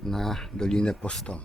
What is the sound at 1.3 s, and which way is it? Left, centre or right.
Speech, left.